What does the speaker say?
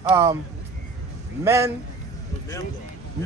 Men.